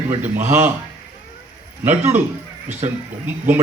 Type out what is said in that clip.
మహా నటుడు మిస్టర్ గుమ్మడి.